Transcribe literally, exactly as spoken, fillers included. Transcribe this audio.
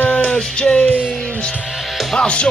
James. I'll show.